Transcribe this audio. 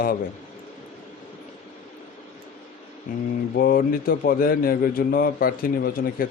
হবে। বর্ণিত পদে নিয়োগের জন্য প্রার্থী নির্বাচনের ক্ষেত্রে।